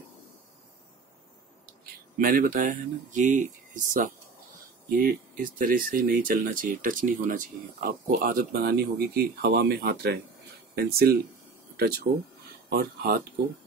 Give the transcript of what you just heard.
मैंने बताया है ना, ये हिस्सा ये इस तरह से नहीं चलना चाहिए, टच नहीं होना चाहिए। आपको आदत बनानी होगी कि हवा में हाथ रहे, पेंसिल टच हो और हाथ को।